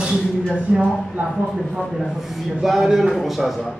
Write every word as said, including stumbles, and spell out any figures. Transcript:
Sensibilisation, la force de frappe de la sensibilisation. Fi baane n tɔgɔ sasa.